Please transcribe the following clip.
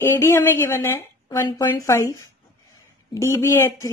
AD हमें given है 1.5, DB है 3।